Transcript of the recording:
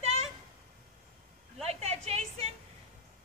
That? You like that, Jason?